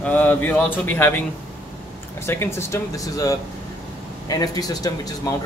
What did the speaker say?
We'll also be having a second system. This is a NFT system which is mounted.